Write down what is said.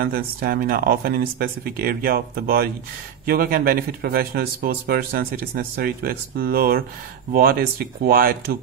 And stamina, often in a specific area of the body. Yoga can benefit professional sportspersons. It is necessary to explore what is required to